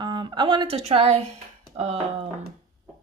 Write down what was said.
I wanted to try.